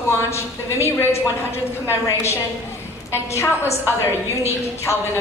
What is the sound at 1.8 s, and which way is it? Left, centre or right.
A woman's voice, left.